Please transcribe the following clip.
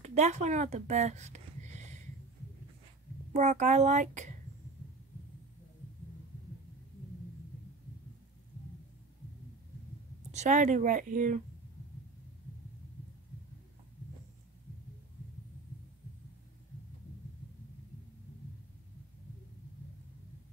Definitely not the best rock I like. Shiny right here.